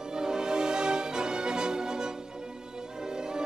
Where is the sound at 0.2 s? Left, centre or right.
Right.